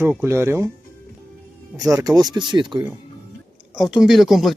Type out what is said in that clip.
Окулярів. Дзеркало з підсвіткою. Автомобіль.